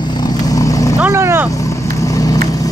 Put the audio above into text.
No, no, no.